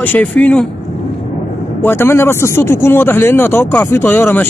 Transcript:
شايفينه، وأتمنى بس الصوت يكون واضح لأن أتوقع فيه طيارة ماشية.